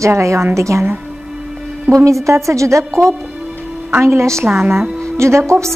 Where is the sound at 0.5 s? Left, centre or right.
Right.